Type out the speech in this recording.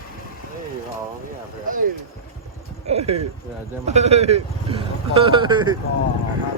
เฮ้ยอ๋อเนี่ยเผื่อจะมา ก็